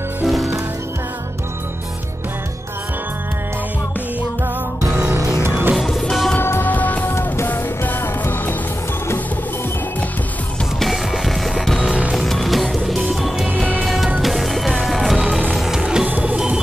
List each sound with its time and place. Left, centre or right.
0.2 s music: centre
5.4 s music: right
5.8 s music: centre
6.3 s music: left
6.6 s music: left
10.8 s music: centre
15.1 s music: centre
16.1 s music: right
16.3 s music: centre